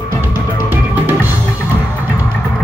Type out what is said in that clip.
(no speech)